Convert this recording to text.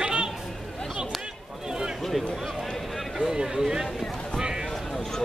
Will LaRue.